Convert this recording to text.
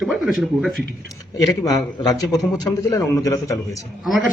পারে, তাহলে সেটা পুরোটা ফ্রি টিকিট। এটা কি রাজ্যে প্রথম হচ্ছে আমাদের জেলায়, না অন্য জেলাতে চালু হয়েছে? আমার কাছে।